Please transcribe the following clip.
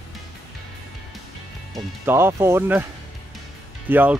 Und da vorne die alte